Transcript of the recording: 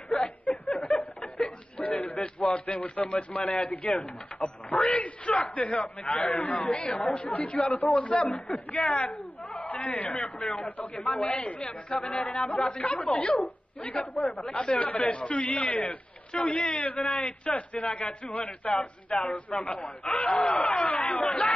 One day the bitch walked in with so much money I had to give him a Brinks truck to help me carry home. Damn, I wish she'd teach you how to throw a seven. God damn. Give me a play on. Okay, my man Slim covering that, and I'm dropping two more. You. You got to worry about it. I've been with the bitch 2 years. 2 years and I ain't touched it. And I got $200,000 from her. Oh!